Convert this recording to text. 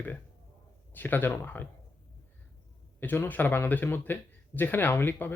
সেটা যেন না হয়। এজন্য সারা বাংলাদেশের মধ্যে যেখানে আওয়ামী লীগ পাবে।